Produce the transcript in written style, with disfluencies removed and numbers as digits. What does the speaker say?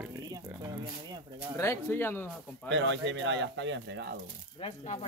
Pero viene bien fregado. Rex sí ya no nos acompaña. Pero ahí sí, mira, ya está bien fregado.